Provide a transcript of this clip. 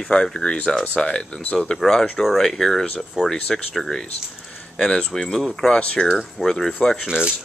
55 degrees outside, and so the garage door right here is at 46 degrees. And as we move across here where the reflection is,